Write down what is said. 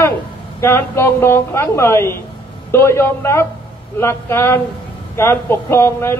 างการปรองดองครั้งใหม่ โดยยอมรับหลักการการปกครองใน